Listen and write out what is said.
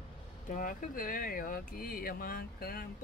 자, 흙을 여기 요만큼.